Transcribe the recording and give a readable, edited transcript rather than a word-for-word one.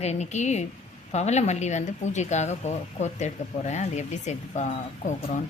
இன்றைக்கி பவளமல்லி வந்து பூஜைக்காக கோர்த்து எடுக்க போகிறேன். அது எப்படி சேர்த்து கோக்குறோன்னு.